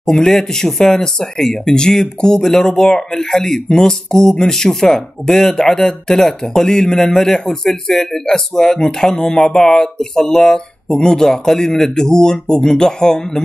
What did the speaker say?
أومليت الشوفان الصحية. بنجيب كوب إلى ربع من الحليب، نصف كوب من الشوفان، وبيض عدد 3، قليل من الملح والفلفل الأسود، ونطحنهم مع بعض بالخلاط، وبنوضع قليل من الدهون وبنضعهم.